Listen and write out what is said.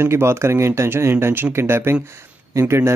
की बात करेंगे, intention kidnapping, in kidnapping.